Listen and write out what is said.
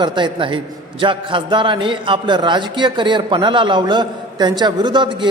करता येत नाही. ज्या खासदारांनी आपलं राजकीय करिअर पणाला लावलं, त्यांच्या विरोधात.